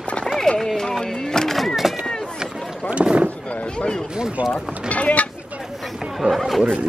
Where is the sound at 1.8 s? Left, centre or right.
Centre.